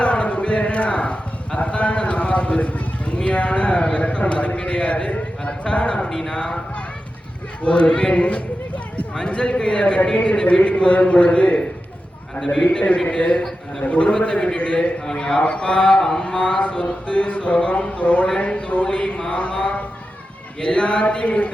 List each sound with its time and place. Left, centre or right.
0.0 s a sound: left
6.1 s a sound: centre
6.3 s speech: left
7.6 s speech: left
15.0 s a man's voice: centre
15.4 s speech: left